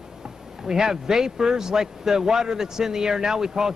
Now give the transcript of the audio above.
We have vapors like the water that's in the air now we call